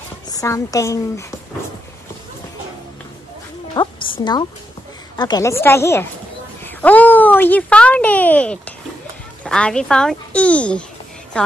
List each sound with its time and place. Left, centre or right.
0.3 s a woman's voice: centre
3.7 s a woman's voice: centre
6.6 s a sound: centre
9.4 s speech: centre